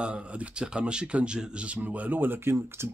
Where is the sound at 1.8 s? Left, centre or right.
Right.